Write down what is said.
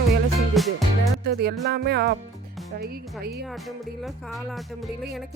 வேலை செஞ்சது. நேற்று எல்லாமே ஆஃப். கை ஆட்ட முடியல, கால் ஆட்ட முடியல. எனக்கு.